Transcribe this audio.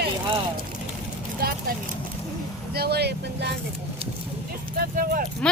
जवळ आहे पण लांब आहे.